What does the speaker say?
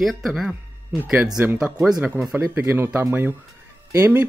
Né? Não quer dizer muita coisa, né? Como eu falei, peguei no tamanho M.